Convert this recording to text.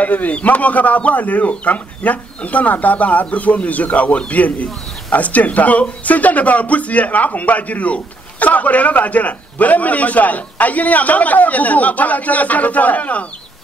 Ma bo ka ba bo ale yo. Kam nya n tɔna daa ba Brifo Music Award, BMA. As chenta. Sin chanda ba busi ye ma pun gba jiri yo. Sa ko de na ba jena. Bele mini sɔal. A yili ya ma. Chala ka ya kubu. Chala, chala, chala, chala.